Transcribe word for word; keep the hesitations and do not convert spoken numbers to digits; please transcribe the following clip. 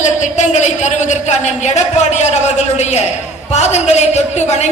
திட்டங்களை தருவதற்கு அண்ணன் எடப்பாடியார் அவர்களுடைய பாதங்களை தொட்டு வணங்கி.